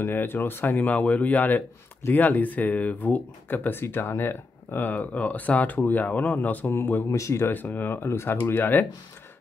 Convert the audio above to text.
လည်းကျွန်တော်ဆိုင်ဒီမှာဝယ်လို့ရတဲ့440 volt capacitor နဲ့အစားထိုးလို့ရတာပေါ့နော်။နောက်ဆုံးဝယ်ဖို့မရှိတော့ဆိုရင်အဲ့လိုစားထိုးလို့ရတယ်။